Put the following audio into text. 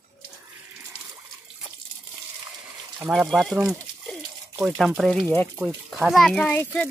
हमारा बाथरूम कोई टेम्परेरी है, कोई खास नहीं है।